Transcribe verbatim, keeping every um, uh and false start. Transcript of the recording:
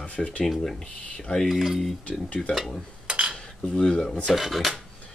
fifteen when he, I didn't do that one. We'll do that one separately.